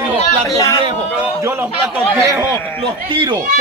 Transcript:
Los platos viejos, yo los platos viejos los tiro.